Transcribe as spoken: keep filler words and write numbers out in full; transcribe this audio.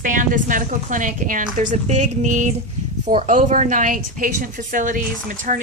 Expand this medical clinic, and there's a big need for overnight patient facilities, maternity.